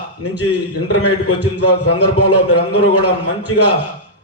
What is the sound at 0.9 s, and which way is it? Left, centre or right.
A man's voice, left.